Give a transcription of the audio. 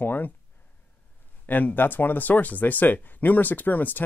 Corn. And that's one of the sources. They say, numerous experiments